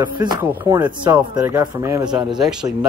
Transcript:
The physical horn itself that I got from Amazon is actually